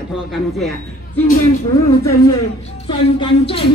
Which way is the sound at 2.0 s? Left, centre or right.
Centre.